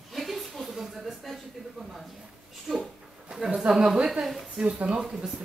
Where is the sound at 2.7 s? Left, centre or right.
Centre.